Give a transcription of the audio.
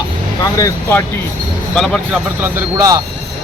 Congress party బలపరిచిన అభ్యర్థులందరూ కూడా.